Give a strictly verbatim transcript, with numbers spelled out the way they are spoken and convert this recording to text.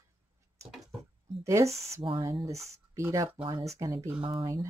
This one, this beat up one, is gonna be mine.